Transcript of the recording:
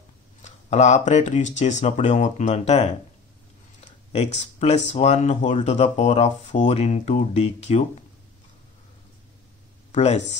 అలా operator use చేసినప్పుడు ఏమవుతుందంటే x plus 1 whole to the power of 4 into d cube plus.